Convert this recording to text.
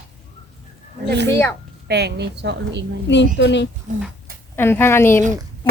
มันจะเปรี้ยว แป้งนี่เชาะลงอีกหน่อย นี่ตัวนี้ อันทางอันนี้